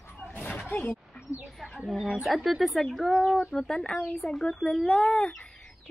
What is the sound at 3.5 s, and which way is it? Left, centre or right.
Speech, centre.